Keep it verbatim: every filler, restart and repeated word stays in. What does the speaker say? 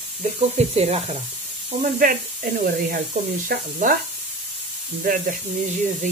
بال confiture أخرى، ومن بعد نوريها لكم ان شاء الله. من بعد نجي.